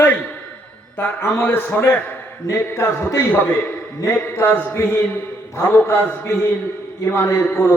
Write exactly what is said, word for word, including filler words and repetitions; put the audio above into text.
তার আমলে সলেহ নেক কাজ হতেই হবে। নেক কাজবিহীন, ভালো কাজবিহীন ইমানের কোনো।